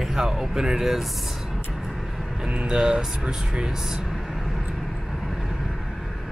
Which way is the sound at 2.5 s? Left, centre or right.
Centre.